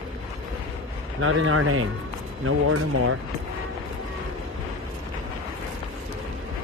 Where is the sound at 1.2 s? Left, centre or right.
Right.